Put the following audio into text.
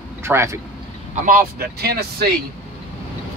Traffic. I'm off the Tennessee.